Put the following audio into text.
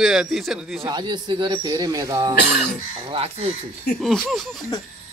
తీసాను. రాజేష్ గారి పేరు మీద రాక్షసి వచ్చింది.